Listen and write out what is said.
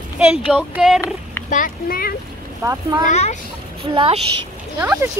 El Joker, Batman, Batman, Flash. Yo no sé si